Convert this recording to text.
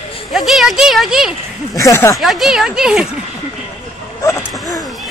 여기 여기 여기 여기 여기.